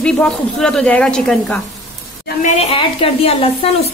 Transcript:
भी बहुत खूबसूरत हो जाएगा चिकन का। जब मैंने ऐड कर दिया लहसुन, उस